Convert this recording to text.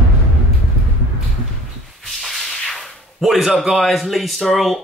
What is up, guys? Lee Storrell.